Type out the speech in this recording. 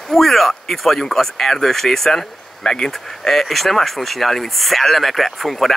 Újra itt vagyunk az erdős részen, megint, és nem más fogunk csinálni, mint szellemekre fogunk vadászni.